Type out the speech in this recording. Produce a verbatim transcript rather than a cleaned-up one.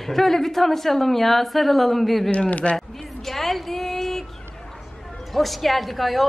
Şöyle bir tanışalım ya, sarılalım birbirimize. Biz geldik. Hoş geldik ayol.